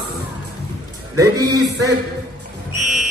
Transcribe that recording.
Ready set。